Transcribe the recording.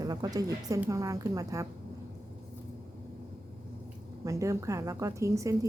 เราก็จะหยิบเส้นข้างล่างขึ้นมาทับ เหมือนเดิมค่ะ แล้วก็ทิ้งเส้นที่